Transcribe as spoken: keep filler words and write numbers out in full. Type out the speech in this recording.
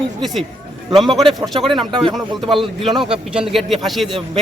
Receive লম্বা করে ফর্সা করে, নামটা এখনো বলতে পারল দিল না, ওকে পিছন গেট দিয়ে ফাঁসিয়ে।